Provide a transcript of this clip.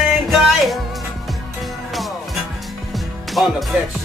Geil. Van de.